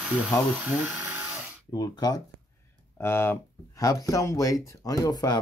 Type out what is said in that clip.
See how smooth it will cut. Have some weight on your fabric.